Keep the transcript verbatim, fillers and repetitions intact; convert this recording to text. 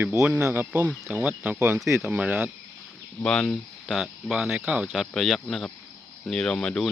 บูรณ์นะครับผมจังหวัดนครศรีธรรมราช บ้านตาบ้านในข้าวจัดประยักษ์นะครับ นี่เรามาดู